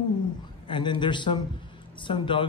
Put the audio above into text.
And then there's some dog.